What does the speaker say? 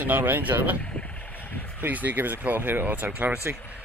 In our Range Rover, please do give us a call here at AutoClarity.